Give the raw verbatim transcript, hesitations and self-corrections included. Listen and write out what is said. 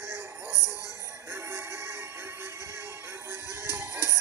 Hustling every day, every day, every day.